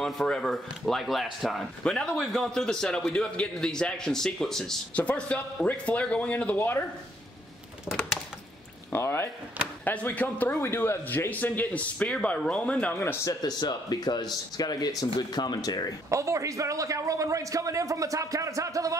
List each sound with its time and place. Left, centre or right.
0.0 s speech: centre
4.9 s speech: centre
8.9 s speech: left
9.8 s a man's voice: left
13.2 s speech: left
16.1 s a man's voice: right